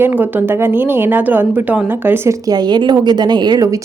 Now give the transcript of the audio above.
ಏನು ಗೊತ್ತು ಅಂದಾಗ, ನೀನೇ ಏನಾದರೂ ಅಂದ್ಬಿಟ್ಟು ಅವನ್ನ ಕಳಿಸಿರ್ತೀಯ, ಎಲ್ಲಿ ಹೋಗಿದ್ದಾನೆ ಹೇಳು.